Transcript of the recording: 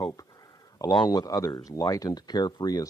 Hope, along with others, light and carefree as